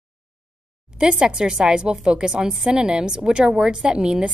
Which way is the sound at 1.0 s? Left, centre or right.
Right.